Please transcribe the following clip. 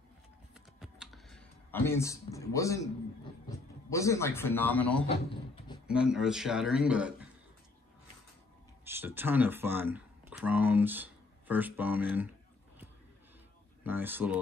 I mean, it wasn't like phenomenal, nothing earth-shattering, but just a ton of fun. Chromes, first Bowman, nice little.